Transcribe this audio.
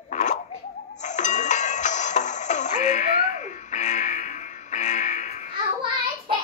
Oh no! I want.